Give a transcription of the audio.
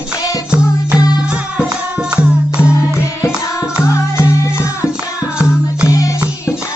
के गुजारा करना।